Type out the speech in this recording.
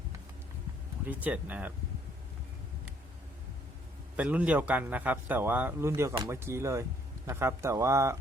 องค์ที่7นะครับ เป็นรุ่นเดียวกันนะครับ แต่ว่ารุ่นเดียวกับเมื่อกี้เลยนะครับ แต่ว่า